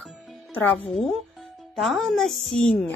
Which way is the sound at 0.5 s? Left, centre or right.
Left.